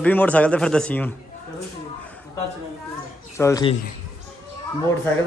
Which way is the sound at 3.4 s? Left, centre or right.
Centre.